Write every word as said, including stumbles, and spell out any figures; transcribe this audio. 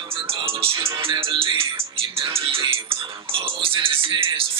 Come and go, but you don't ever leave. You never leave. Hoes in his hands.